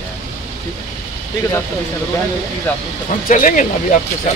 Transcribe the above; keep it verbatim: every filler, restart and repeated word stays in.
ठीक है, ठीक है सर, आप सभी से अनुरोध है कि प्लीज़ आप लोग हम चलेंगे ना अभी आपके साथ।